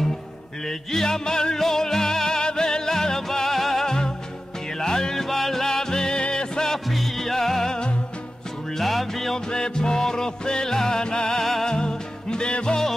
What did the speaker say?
Le llaman Lola del Alba y el alba la desafía. Sus labios de porcelana de.